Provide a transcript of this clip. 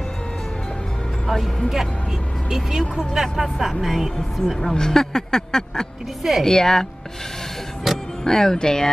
Oh, you can get... If you couldn't get past that, mate, there's something wrong with you. Did you see? Yeah. Oh dear.